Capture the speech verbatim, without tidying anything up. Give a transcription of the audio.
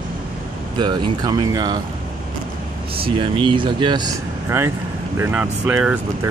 The incoming uh, C M Es, I guess, right? They're not flares, but they're